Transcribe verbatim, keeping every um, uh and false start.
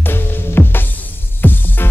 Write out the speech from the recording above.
(no speech)